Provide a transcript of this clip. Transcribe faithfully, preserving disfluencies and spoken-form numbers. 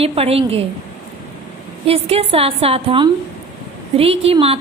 पढ़ेंगे। इसके साथ साथ हम री की मात्रा।